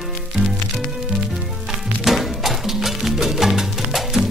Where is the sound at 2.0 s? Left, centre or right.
Centre.